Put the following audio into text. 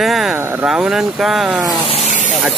रावणन का।